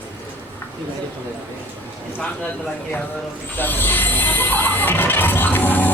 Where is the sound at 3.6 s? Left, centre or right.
Left.